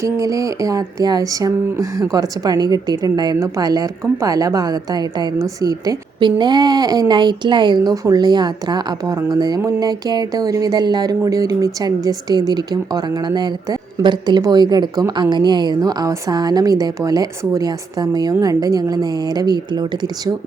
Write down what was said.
ബുക്കിങ്ങിൽ അത്യാവശ്യം കുറച്ച് പണി കിട്ടിയിട്ടുണ്ടായിരുന്നു. പലർക്കും പല ഭാഗത്തായിട്ടായിരുന്നു സീറ്റ്. പിന്നെ നൈറ്റിലായിരുന്നു ഫുള്ള് യാത്ര. അപ്പോൾ ഉറങ്ങുന്നതിന് മുന്നൊക്കെയായിട്ട് ഒരുവിധം എല്ലാവരും കൂടി ഒരുമിച്ച് അഡ്ജസ്റ്റ് ചെയ്തിരിക്കും. ഉറങ്ങണ നേരത്ത് ബെർത്തിൽ പോയി കിടക്കും. അങ്ങനെയായിരുന്നു. അവസാനം ഇതേപോലെ സൂര്യാസ്തമയവും കണ്ട് ഞങ്ങൾ നേരെ വീട്ടിലോട്ട് തിരിച്ചു.